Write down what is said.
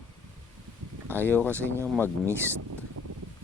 Ayaw kasi niyang mag-mist.